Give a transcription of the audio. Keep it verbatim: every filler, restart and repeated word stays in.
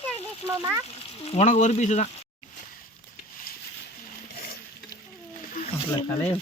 மாமா. உனக்கு ஒரு பீஸு தான். தலையை.